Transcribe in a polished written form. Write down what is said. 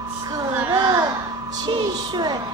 可乐、汽水。